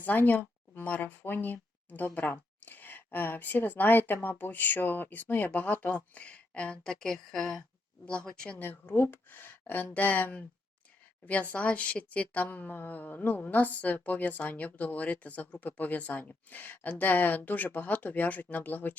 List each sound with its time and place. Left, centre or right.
0.0 s speech: left
6.1 s speech: left
6.8 s speech: centre
8.0 s speech: centre
8.6 s speech: left
11.5 s speech: left